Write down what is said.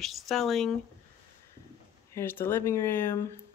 Selling. Here's the living room.